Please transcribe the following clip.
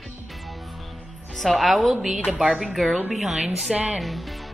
So I will be the Barbie girl behind Zen.